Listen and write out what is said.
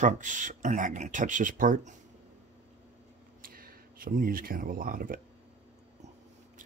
Trucks are not going to touch this part, so I'm going to use kind of a lot of it.